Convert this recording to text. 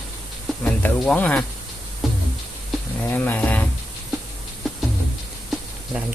Mình tự quấn ha, để mà làm.